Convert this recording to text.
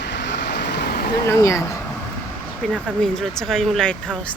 Doon lang yan. Pinaka main road. Saka yung lighthouse.